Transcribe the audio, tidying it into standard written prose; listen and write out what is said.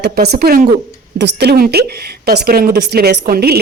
పసుపు రంగు దుస్తులు ఉంటే పసుపు రంగు దుస్తులు వేసుకోండి.